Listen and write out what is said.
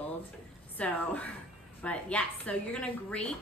So, but yes, so you're gonna grate.